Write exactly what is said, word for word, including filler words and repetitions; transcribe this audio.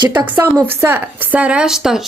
Чи так само все, все решта,